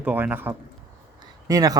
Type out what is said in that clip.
บร้อยนะครับ นี่นะครับ